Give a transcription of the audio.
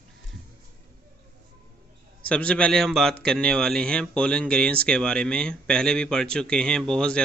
सबसे पहले हम बात करने वाले हैं पोलन ग्रेन्स के बारे में। पहले भी पढ़ चुके हैं, बहुत ज़्यादा।